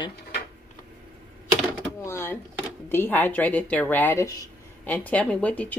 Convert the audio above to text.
One dehydrated their radish. And tell me, what did you